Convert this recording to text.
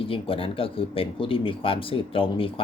ยิ่งกว่านั้นก็คือเป็นผู้ที่มีความซื่อตรงมีคว